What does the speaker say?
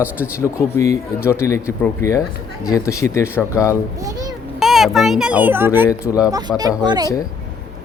কাজটি ছিল খুবই জটিল একটি প্রক্রিয়া, যেহেতু শীতের সকাল এবং আউটডোরে চুলা পাতা হয়েছে।